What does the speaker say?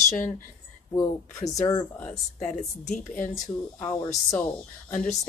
Will preserve us, that it's deep into our soul. Understand.